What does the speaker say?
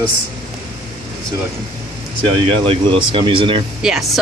This. See, look. See how you got like little scummies in there? Yes.